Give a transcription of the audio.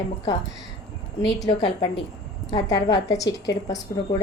ముక్క నీటిలో కలపండి. ఆ తర్వాత చిటికెడు పసుపును కూడా.